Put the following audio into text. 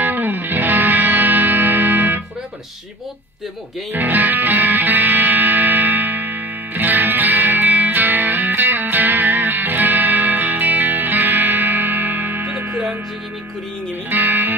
これやっぱね、絞ってもゲイン。ちょっとクランチ気味、クリーン気味。